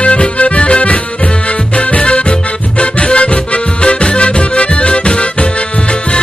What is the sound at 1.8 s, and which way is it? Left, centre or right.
Music, left.